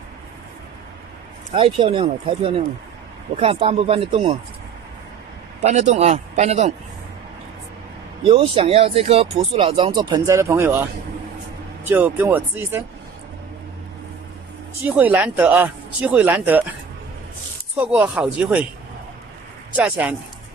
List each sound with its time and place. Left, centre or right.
1.5 s speech: right
5.6 s speech: right
8.3 s speech: right
11.9 s speech: centre
14.8 s speech: centre
17.7 s speech: centre
19.7 s speech: centre